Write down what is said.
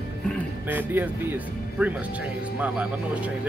Man, DSV has pretty much changed my life. I know it's changed